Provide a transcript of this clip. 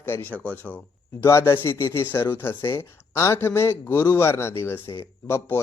કરી શકો છો. દ્વાદશી તિથિ શરૂ થશે 8 મે ગુરુવારના દિવસે બપોરે.